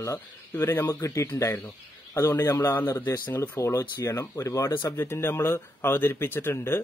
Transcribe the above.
വിവരം നമുക്ക് കിട്ടിയിട്ടുണ്ടായിരുന്നു. അതുകൊണ്ട് നമ്മൾ ആ നിർദ്ദേശങ്ങൾ ഫോളോ ചെയ്യണം. ഒരുപാട് സബ്ജക്റ്റിന്റെ നമ്മൾ അവതരിപ്പിച്ചിട്ടുണ്ട്.